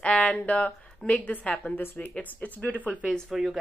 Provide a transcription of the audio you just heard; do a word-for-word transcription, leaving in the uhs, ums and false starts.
And uh, make this happen this week. It's it's beautiful phase for you guys.